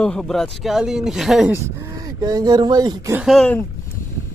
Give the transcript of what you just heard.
Berat sekali ini guys. Kayaknya rumah ikan.